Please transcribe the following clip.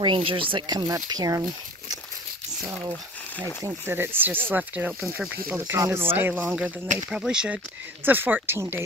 Rangers that come up here. So I think that it's just left it open for people to kind of stay longer than they probably should. It's a 14-day.